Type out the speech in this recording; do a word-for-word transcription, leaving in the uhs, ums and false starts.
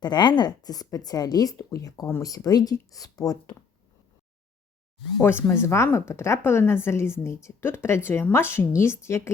Тренер – це спеціаліст у якомусь виді спорту. Ось ми з вами потрапили на залізницю. Тут працює машиніст, який